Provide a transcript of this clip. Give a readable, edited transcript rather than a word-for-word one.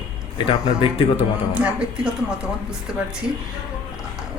এটা আপনার ব্যক্তিগত মতামত। হ্যাঁ, ব্যক্তিগত মতামত, বুঝতে পারছি।